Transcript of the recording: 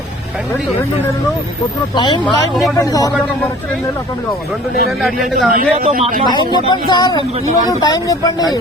2 నెలలు పొద్దున టైం చెప్పండి సార్. 2 నెలలు అటెండ్ కావాలి. 2 నెలలు అటెండ్ కావాలి. మీడియాతో టైం చెప్పండి సార్, ఈ రోజు టైం చెప్పండి.